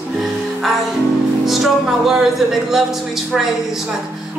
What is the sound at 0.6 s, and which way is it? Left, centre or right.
A woman's voice, centre.